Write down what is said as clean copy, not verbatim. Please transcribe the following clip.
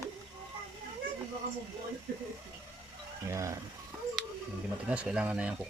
Yan. Hindi matigas, kailangan na yan.